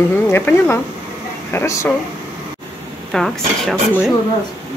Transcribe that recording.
Угу, я поняла. Хорошо. Так, сейчас мы. Еще раз.